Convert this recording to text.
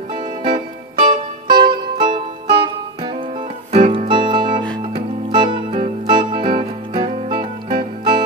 (no speech)